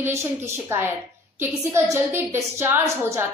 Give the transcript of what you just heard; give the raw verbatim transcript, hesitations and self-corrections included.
की शिकायत कि किसी का जल्दी डिस्चार्ज हो जाता।